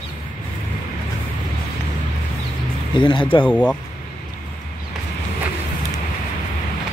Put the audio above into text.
إذن هذا هو.